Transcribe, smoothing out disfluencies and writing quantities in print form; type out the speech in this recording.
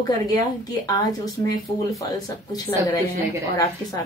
कर गया कि आज उसमें फूल फल सब कुछ लग रहे हैं और आपके साथ।